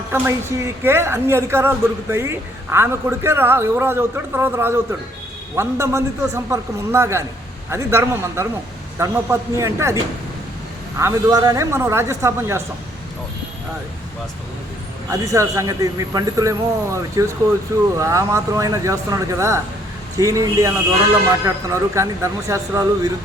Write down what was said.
పట్టమహిషికే అన్ని అధికారాలు దొరుకుతాయి. ఆమె కొడుకే యువరాజు అవుతాడు, తర్వాత రాజు అవుతాడు. 100 మందితో సంపర్కం ఉన్నా కానీ అది ధర్మం, మన ధర్మం. ధర్మపత్ని అంటే అది. ఆమె ద్వారానే మనం రాజ్యస్థాపన చేస్తాం. అది సార్ సంగతి. మీ పండితులేమో చేసుకోవచ్చు, ఆ మాత్రమైనా చేస్తున్నాడు కదా చేయనీయండి అన్న దూరంలో మాట్లాడుతున్నారు. కానీ ధర్మశాస్త్రాలు విరుద్ధ.